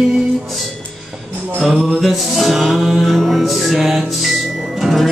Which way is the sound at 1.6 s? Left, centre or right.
Centre.